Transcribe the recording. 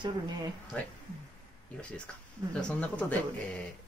とるね。はい。よろしいですか。じゃあそんなことで、